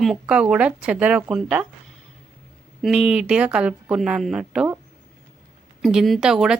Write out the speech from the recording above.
ముక్క కూడా చెదరకుండా నీట్గా కలుపుకున్నా అన్నట్టు. గింత కూడా.